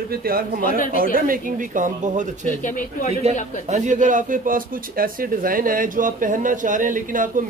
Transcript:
पे तैयार हमारा ऑर्डर मेकिंग भी काम बहुत अच्छा है। ठीक है। हाँ जी, अगर आपके पास कुछ ऐसे डिजाइन है जो आप पहनना चाह रहे हैं लेकिन आपको।